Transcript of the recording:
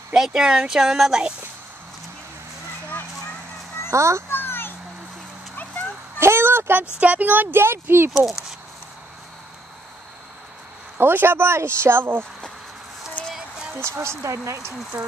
Right there, I'm showing my light. Huh? Hey, look, I'm stepping on dead people. I wish I brought a shovel. This person died in 1930.